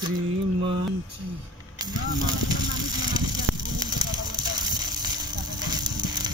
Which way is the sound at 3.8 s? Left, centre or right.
Centre.